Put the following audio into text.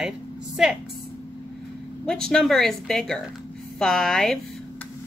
6. Which number is bigger? 5